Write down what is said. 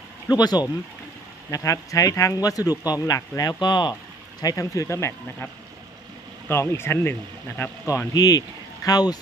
ลูกผสม นะครับใช้ทั้งวัสดุกรองหลักแล้วก็ใช้ทั้ง filter mat นะครับ กรองอีกชั้นหนึ่งนะครับก่อนที่เข้า